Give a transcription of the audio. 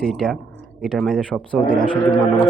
এটার মাঝে সব সৌদির আসে জুম্মার নামাজ।